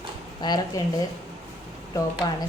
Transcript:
വയറൊക്കെ ഉണ്ട്, ടോപ്പാണ്.